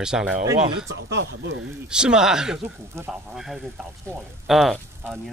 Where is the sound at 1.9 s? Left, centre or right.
Centre.